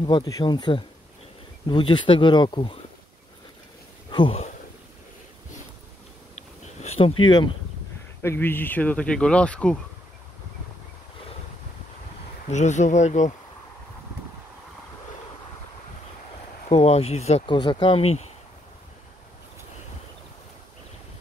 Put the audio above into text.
2020 roku. Wstąpiłem, jak widzicie, do takiego lasku brzozowego. Połazić za kozakami.